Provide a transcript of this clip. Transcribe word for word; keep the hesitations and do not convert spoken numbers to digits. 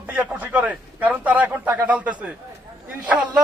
দিয়ে খুশি করে, কারণ তারা এখন টাকা ঢালতেছে ইনশাল্লাহ।